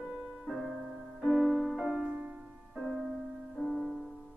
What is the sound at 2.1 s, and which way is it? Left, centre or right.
Music, right.